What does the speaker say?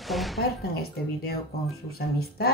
Compartan este video con sus amistades.